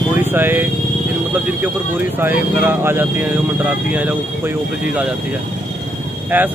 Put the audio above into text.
बुरी साए, मतलब जिनके ऊपर बुरी साए वगैरह आ जाती हैं, जो मंडराती हैं या कोई ऊपरी चीज़ आ जाती है। ऐसा।